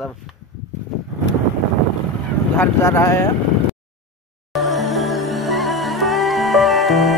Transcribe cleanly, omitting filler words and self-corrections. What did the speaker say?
सब घर जा रहा है।